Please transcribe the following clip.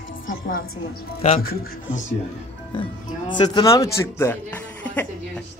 Saplantılı. Tamam. Çıkık? Nasıl yani? Sırtına mı çıktı? Şeylerinden bahsediyor işte.